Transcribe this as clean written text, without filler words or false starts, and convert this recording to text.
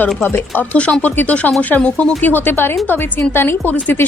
হবে। অর্থ সম্পর্কিত সমস্যার মুখোমুখি হতে পারেন, তবে চিন্তা নেই, পরিস্থিতি।